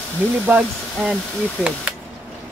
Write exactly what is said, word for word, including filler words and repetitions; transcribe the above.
Mealybugs and aphids.